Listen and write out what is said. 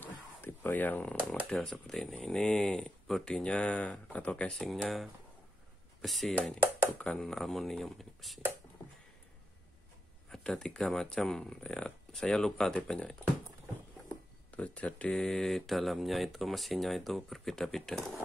Tipe yang model seperti ini. Ini bodinya atau casingnya besi ya, ini bukan aluminium, ini besi. Ada tiga macam ya, saya lupa tipenya itu. Jadi dalamnya itu mesinnya itu berbeda-beda.